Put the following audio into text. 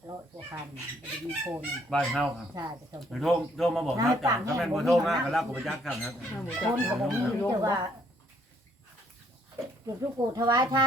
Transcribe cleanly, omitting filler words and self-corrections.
100 กว่าคัน บ่ได้มีคน บ้านเฮาครับ ใช่ โทรมาบอกครับ แต่ถ้าแม่นบ่โทรมาก็ลาวก็บ่จักครับ คนก็บ่มี แต่ว่าจุดทุกกูถวายทาน